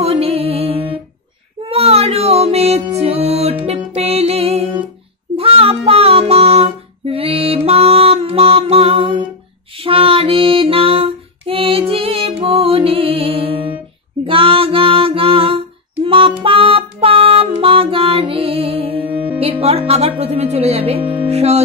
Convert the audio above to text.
মরমে চোট পেলে ধাপা মা রে মা মামা সারে না এ জীবনে, গা গা গা মা পা পা মা গা রে। এরপর আবার প্রথমে চলে যাবে।